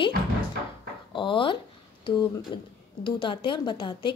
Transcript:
और तो दूत आते हैं और बताते।